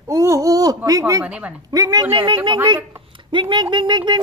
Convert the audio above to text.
อู้ อู้ นิก นิก นิก นิก นิก นิก นิก นิก นิก นิก นิก นิก